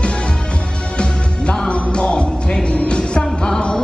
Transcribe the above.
難忘情深厚。